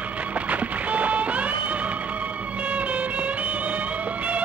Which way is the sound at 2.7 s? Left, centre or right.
Right.